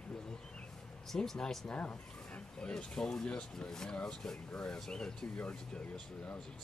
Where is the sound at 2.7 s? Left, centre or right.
Centre.